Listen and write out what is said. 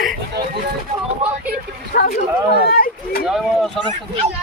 জয় মা সরস্বতী।